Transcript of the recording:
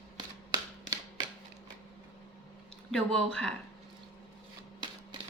The World ค่ะ